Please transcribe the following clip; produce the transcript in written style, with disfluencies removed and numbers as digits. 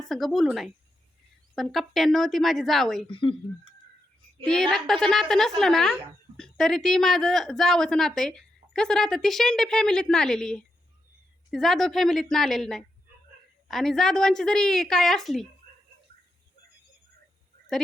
संग बोलू नाही, पण कपट्यांनो ती माझी जाव आहे. ती रक्ताचं नातं नसलं ना तरी ती माझं जावचं नातं आहे. कसं राहतं, ती शेंडे फॅमिलीतनं आलेली आहे, ती जाधव फॅमिलीतनं आलेली नाही. आणि जाधवांची जरी काय असली.